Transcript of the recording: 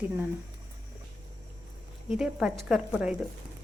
ನಾನು. ಇದೇ ಪಚ್ಚಕರ್ಪೂರ ಇದು.